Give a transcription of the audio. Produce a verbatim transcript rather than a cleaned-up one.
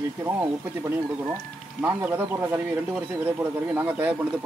விற்கிறோம், உற்பத்தி பண்ணி கொடுக்குறோம். நாங்கள் விதை போடுற கருவி ரெண்டு வருஷம் விதை போடுற கருவி நாங்கள் தயார் பண்ணது.